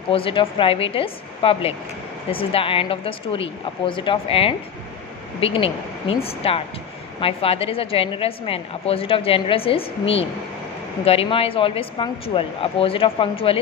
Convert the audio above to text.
Opposite of private is public. This is the end of the story. Opposite of end, beginning means start. My father is a generous man. Opposite of generous is mean. Garima is always punctual. Opposite of punctual